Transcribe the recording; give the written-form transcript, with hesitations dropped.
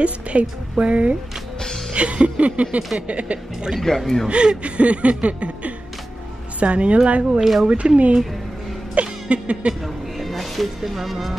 This paperwork. Why you got me on? Signing your life away over to me. My sister, my mom.